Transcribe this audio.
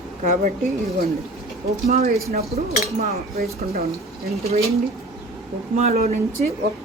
కాబట్టి ఇదిగోండి, ఉప్మా వేసినప్పుడు ఉప్మా వేసుకుంటాను. ఎంత వేయండి ఉప్మాలో నుంచి.